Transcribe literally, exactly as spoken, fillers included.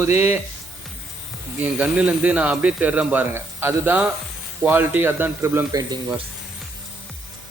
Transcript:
போதே என் கன்னுலேருந்து நான் அப்படியே தேடுறேன் பாருங்கள். அதுதான் குவாலிட்டி, அதுதான் triple M painting works.